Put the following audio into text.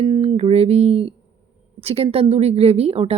Gravy, chicken tandoori gravy, ওটা।